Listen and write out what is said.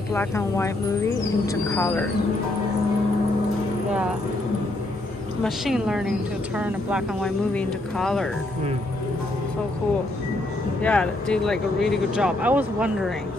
Black and white movie into color. Yeah. Machine learning to turn a black and white movie into color. So cool. Yeah, did like a really good job. I was wondering.